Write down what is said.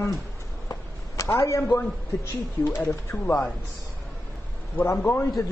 I am going to cheat you out of two lines. What I'm going to